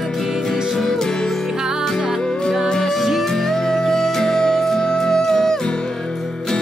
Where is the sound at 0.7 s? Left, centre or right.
Centre.